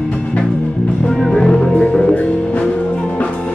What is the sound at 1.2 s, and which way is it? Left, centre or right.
Music, centre.